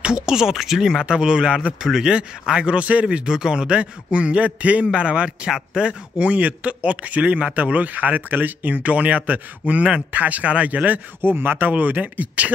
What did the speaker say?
9 ot kuchli motobloklarni puliga Agroservis do'konida unga teng baravar katta 17 ot kuchli motoblok xarid qilish imkoniyati. Undan tashqari, akalar, xo'p, motoblokda ham ikki.